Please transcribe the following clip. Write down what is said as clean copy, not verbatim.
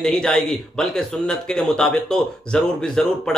नहीं जाएगी, बल्कि सुन्नत के मुताबिक तो ज़रूर भी ज़रूर पढ़ा।